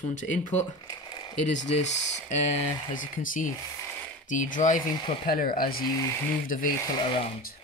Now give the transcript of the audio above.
One to input. It is this, as you can see, the driving propeller as you move the vehicle around.